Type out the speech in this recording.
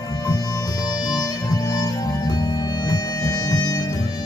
(no speech)